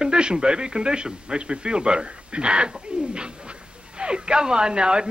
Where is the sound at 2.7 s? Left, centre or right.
Right.